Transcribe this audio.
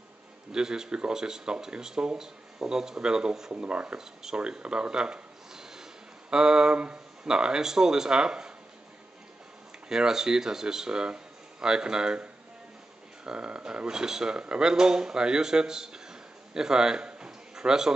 This is because it's not installed or not available from the market. Sorry about that. Now I install this app. Here I see it has this icon which is available, and I use it. If I press on